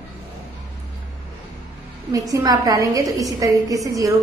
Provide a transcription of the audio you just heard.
Mixie में आप डालेंगे तो इसी तरीके से 0।